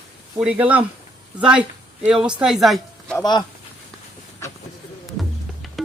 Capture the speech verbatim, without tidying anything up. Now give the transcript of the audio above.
পড়ে গেলাম, যাই এই অবস্থায় যাই বাবা।